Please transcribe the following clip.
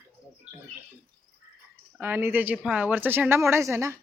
आणि त्याची वरचा शेंडा मोडायचा आहे ना.